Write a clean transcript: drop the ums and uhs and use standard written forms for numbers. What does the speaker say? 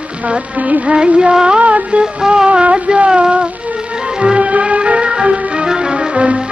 आती है याद आजा।